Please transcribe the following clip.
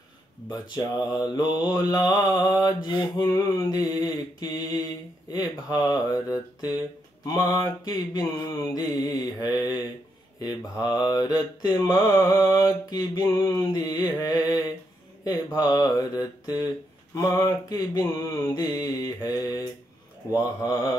बचा लो लाज हिंदी की, ये भारत माँ की बिंदी है, ये भारत माँ की बिंदी है, ये भारत माँ की बिंदी है। वहाँ।